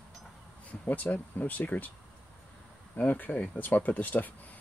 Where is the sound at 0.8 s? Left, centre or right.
Left.